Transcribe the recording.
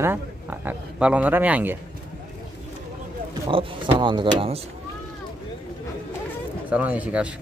Balonlar ham yangi. Hop, salonni ko'ramiz. Salon eshigi.